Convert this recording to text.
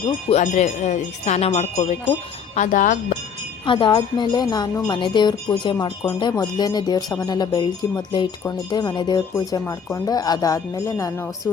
ಅಂದರೆ ಸ್ನಾನ ಮಾಡ್ಕೋಬೇಕು. ಅದಾದಮೇಲೆ ನಾನು ಮನೆ ದೇವ್ರ ಪೂಜೆ ಮಾಡಿಕೊಂಡೆ. ಮೊದಲೇ ದೇವ್ರ ಸಾಮಾನೆಲ್ಲ ಬೆಳಗ್ಗೆ ಮೊದಲೇ ಇಟ್ಕೊಂಡಿದ್ದೆ. ಮನೆ ದೇವ್ರ ಪೂಜೆ ಮಾಡಿಕೊಂಡೆ. ಅದಾದಮೇಲೆ ನಾನು.